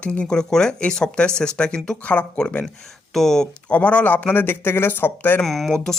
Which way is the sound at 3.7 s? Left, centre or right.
Left.